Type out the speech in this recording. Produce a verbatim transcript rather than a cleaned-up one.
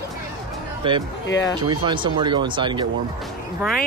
Babe, Yeah. can we find somewhere to go inside and get warm? Brian.